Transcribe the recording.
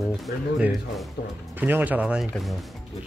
매물이 잘 없더라고요. 분양을 잘 안 하니까요.